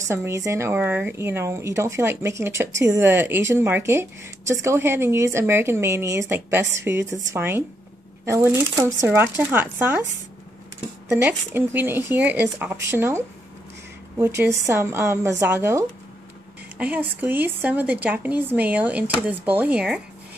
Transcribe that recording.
Some reason, or you know, you don't feel like making a trip to the Asian market, just go ahead and use American mayonnaise, like Best Foods is fine. Now we'll need some sriracha hot sauce. The next ingredient here is optional, which is some masago. I have squeezed some of the Japanese mayo into this bowl here.